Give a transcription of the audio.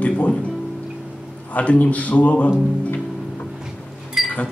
Ты понял? Одним словом.